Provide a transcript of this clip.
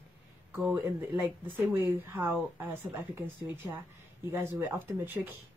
go in the same way how South Africans do it here. You guys were after matric.